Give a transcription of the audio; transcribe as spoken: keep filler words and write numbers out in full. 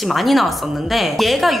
많이 나왔었는데 얘가.